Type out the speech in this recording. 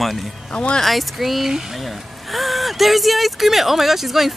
Money. I want ice cream. Yeah. There's the ice cream. Oh my gosh, she's going.